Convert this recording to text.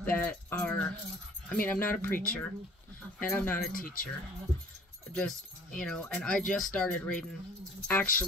that are, I mean, I'm not a preacher and I'm not a teacher. Just, you know, and I just started reading, actually.